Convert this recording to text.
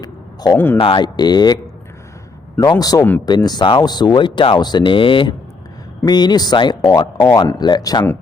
ของนายเอก น้องส้มเป็นสาวสวยเจ้าเสน่ห์ มีนิสัยออดอ้อนและช่าง